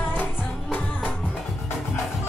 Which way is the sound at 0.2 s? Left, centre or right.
Left.